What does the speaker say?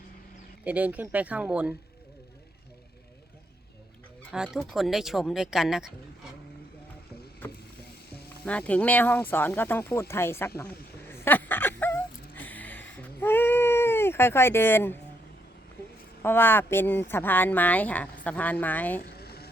จะเดินขึ้นไปข้างบน พาทุกคนได้ชมด้วยกันนะคะ มาถึงแม่ฮ่องสอนก็ต้องพูดไทยสักหน่อย เฮ้ยค่อยๆเดิน เพราะว่าเป็นสะพานไม้ค่ะ สะพานไม้